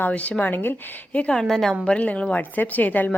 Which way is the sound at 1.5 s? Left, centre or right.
Centre.